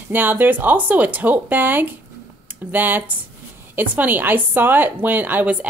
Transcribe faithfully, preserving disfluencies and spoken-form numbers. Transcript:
Now there's also a tote bag that, it's funny, I saw it when I was